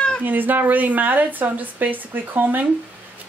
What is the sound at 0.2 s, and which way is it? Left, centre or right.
Speech, right.